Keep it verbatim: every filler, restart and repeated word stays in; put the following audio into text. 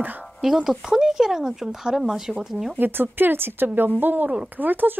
이건 또 토닉이랑은 좀 다른 맛이거든요. 이게 두피를 직접 면봉으로 이렇게 훑어주는